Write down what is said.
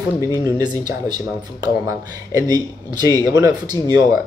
Mina inoni ezinjalo nje, mangifuna uqamba manga and nje yabona futhi inyoka.